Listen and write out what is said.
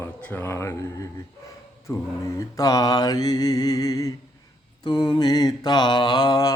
চাই, তুমি তাই, তুমি তাই।